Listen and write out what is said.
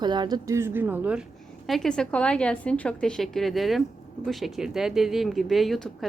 Kadar da düzgün olur. Herkese kolay gelsin. Çok teşekkür ederim. Bu şekilde dediğim gibi YouTube